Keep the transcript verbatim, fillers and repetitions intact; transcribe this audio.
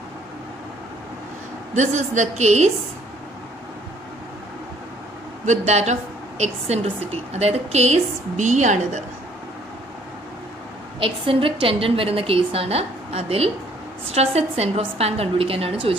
This is the case with that of eccentricity. അതായത് case B ആണിത്. Eccentric tendon വരുന്ന കേസാണ്. അതിൽ stress at centre of span കണ്ടുപിടിക്കാനാണ് ചോദിച്ചത്.